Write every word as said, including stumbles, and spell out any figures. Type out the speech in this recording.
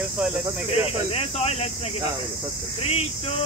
Soil, let's make it happen. Save soil, let's make it happen. Three, two.